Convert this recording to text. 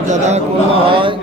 যদা করলে হয়।